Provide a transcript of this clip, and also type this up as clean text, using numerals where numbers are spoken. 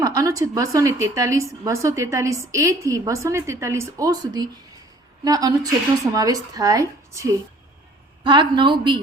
અનુચ્છેદ 243, 243 એથી 243 ઓ સુધીના અનુચ્છેદનો સમાવેશ થાય છે. ભાગ 9 બી.